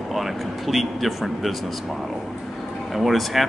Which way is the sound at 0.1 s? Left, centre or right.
Centre.